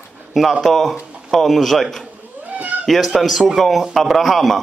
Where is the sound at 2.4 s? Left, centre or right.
Right.